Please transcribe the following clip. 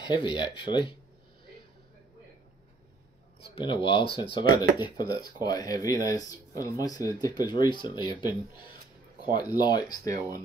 Heavy actually. It's been a while since I've had a dipper that's quite heavy. Well, most of the dippers recently have been quite light still.